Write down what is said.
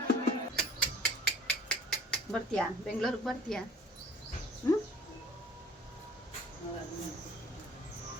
ಬರ್ತೀಯಾ? ಬೆಂಗಳೂರಿಗೆ ಬರ್ತೀಯಾ? ಹ್ಞೂ.